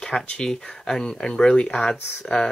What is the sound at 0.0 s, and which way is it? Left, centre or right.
Speech, centre.